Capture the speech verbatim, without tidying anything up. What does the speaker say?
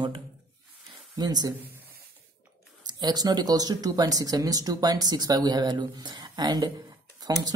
Means x naught equals to two point six five, means two point six five we have value, and functional.